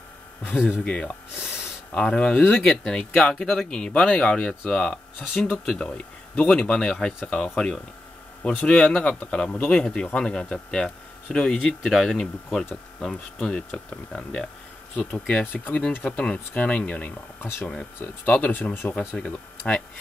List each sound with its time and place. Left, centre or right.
0.8 s speech: centre
1.4 s a sound: centre
1.9 s speech: centre
18.9 s speech: centre